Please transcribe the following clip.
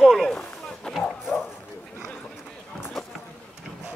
Acolo!